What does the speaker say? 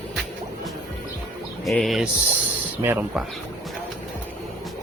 Is meron pa.